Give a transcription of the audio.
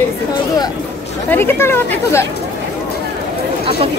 Dua. Tadi kita lewat itu gak? Apa kita?